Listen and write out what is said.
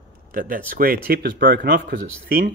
That square tip is broken off because it's thin.